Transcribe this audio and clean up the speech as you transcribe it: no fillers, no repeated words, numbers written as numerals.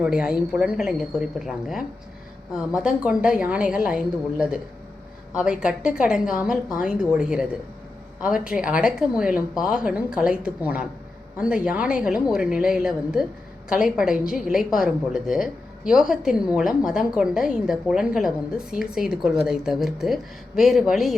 ஐம்புலன்களை இங்கே குறிப்பிடுறாங்க. மதங்கொண்ட யானைகள் ஐந்து உள்ளது. அவை கட்டுக்கடங்காமல் பாய்ந்து ஓடுகிறது. அவற்றை அடக்க முயலும் பாகனும் களைத்து போனான். அந்த யானைகளும் ஒரு நிலையில் வந்து களைப்படைஞ்சு இளைப்பாறும் பொழுது யோகத்தின் மூலம் மதம் கொண்ட இந்த புலன்களை வந்து சீர் செய்து கொள்வதை தவிர்த்து வேறு வழி.